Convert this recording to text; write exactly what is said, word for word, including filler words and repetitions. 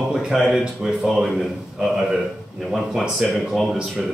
Complicated. We're following them uh, over you know, one point seven kilometres through the